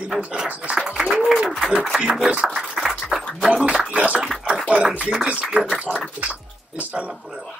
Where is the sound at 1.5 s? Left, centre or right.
Centre.